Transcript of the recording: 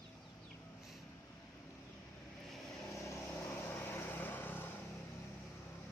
(no speech)